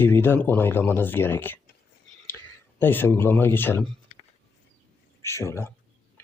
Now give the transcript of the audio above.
TV'den onaylamanız gerek. Neyse, uygulamaya geçelim. Şöyle.